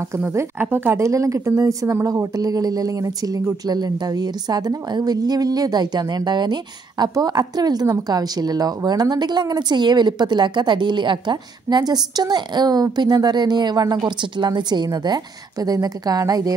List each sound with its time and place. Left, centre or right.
0.6 s a woman's voice: right
0.9 s a woman's voice: right
3.6 s a woman's voice: right